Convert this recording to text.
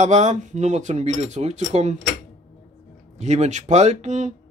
Aber, nur mal zu dem Video zurückzukommen. Hier mit Spalten.